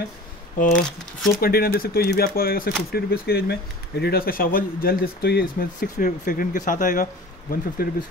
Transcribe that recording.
Soap container दे सकते हो, ये भी आपको आएगा सिर्फ 50 रुपीज़ के रेंज में। एडिडास का शावर जेल दे सकते हो, ये इसमें 6 फ्रेग्रेंट के साथ आएगा 150 रुपीज़।